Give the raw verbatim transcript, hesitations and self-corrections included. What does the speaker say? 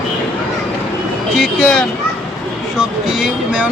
Chicken, সবজি।